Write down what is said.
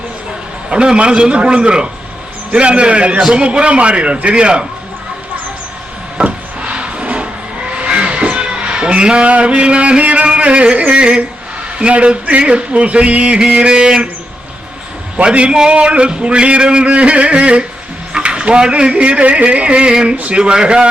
அப்படியே மனசு வந்து குளிர்ந்துரும். சரி, அந்த சும்மா பூரா மாறிடும். சரியா? உன்னாவில் நான் இருந்து நடுத்தீர்ப்பு செய்கிறேன், 13க்குள்ளிருந்து பாடுகிறேன் சிவகா.